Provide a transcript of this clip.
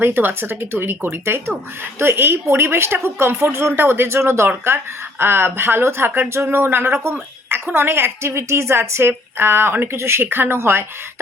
তো বাচ্চাটাকে তৈরি করি, তাই তো? তো এই পরিবেশটা খুব কমফোর্ট জোনটা ওদের জন্য দরকার। ভালো থাকার জন্য নানা রকম এখন অনেক অ্যাক্টিভিটিস আছে, অনেক কিছু শেখানো হয়।